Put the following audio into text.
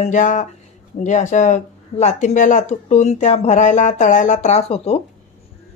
करंज्या म्हणजे अशा लातिंब्या लाटून त्या भरायला तळायला त्रास होतो.